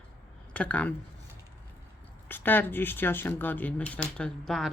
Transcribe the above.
Czekam 48 godzin. Myślę, że to jest bardzo.